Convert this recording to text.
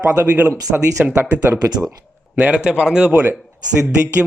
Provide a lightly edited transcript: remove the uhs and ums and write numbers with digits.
പദവികളും സതീശൻ തട്ടിത്തെറിപ്പിച്ചത്. നേരത്തെ പറഞ്ഞതുപോലെ സിദ്ദിഖും